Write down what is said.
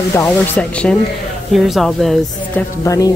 Dollar section. Here's all those stuffed bunny.